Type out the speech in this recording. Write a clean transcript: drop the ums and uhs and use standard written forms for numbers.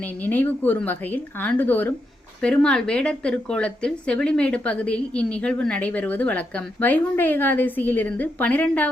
நினைவு கூறும் வகையில் ஆண்டுதோறும் பெருமாள் வேடர் திருக்கோலத்தில் செவிலிமேடு பகுதியில் இந்நிகழ்வு நடைபெறுவது வழக்கம். வைகுண்ட ஏகாதசியிலிருந்து 12வது